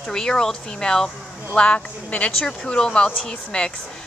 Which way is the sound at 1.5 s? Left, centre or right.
Left.